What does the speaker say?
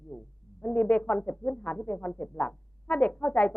อยู่ มันมี basic concept พื้นฐานที่เป็น concept หลัก ถ้าเด็กเข้าใจ